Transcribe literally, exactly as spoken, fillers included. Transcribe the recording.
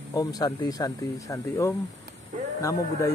Om Santi Santi Santi Om. Namo Buddhaya.